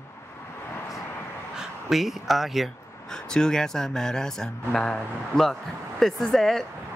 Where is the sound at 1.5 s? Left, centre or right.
Centre.